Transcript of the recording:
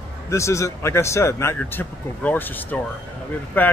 This isn't, like I said, not your typical grocery store. I mean, the fact